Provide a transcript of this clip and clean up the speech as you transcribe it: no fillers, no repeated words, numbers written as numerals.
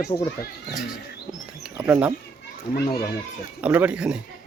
পুকুরে থাকে। Thank you. আপনার নাম? আমার নাম রহমত স্যার। আপনার বাড়ি এখানে?